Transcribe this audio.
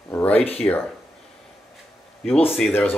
Right here, you will see there's a